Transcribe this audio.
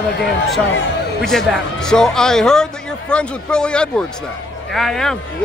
The game, so we did that. So I heard that you're friends with Billy Edwards now. Yeah, I am.